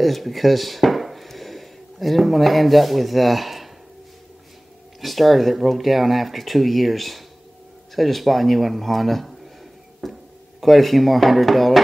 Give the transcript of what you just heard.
Is because I didn't want to end up with a starter that broke down after 2 years. So I just bought a new one from Honda. Quite a few more $100.